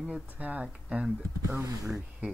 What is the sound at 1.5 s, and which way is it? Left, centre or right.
Speech, right.